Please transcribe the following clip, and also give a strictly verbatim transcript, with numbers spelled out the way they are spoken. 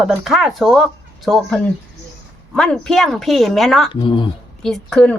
มันค่าโศกโศกเพิ่นมันเพียงพี่แม่เนาะ อืม ที่ขึ้น